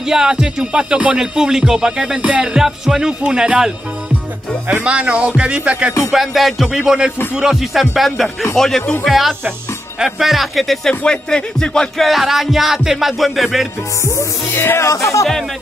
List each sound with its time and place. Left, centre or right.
0.0 s music: centre
4.8 s music: centre
6.1 s music: centre
12.0 s music: centre
14.5 s music: left
14.9 s music: left